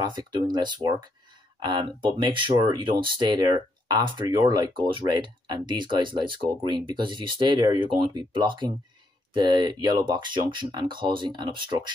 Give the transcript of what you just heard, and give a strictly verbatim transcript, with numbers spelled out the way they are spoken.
Traffic doing less work. Um, but make sure you don't stay there after your light goes red and these guys' lights go green, because if you stay there, you're going to be blocking the yellow box junction and causing an obstruction.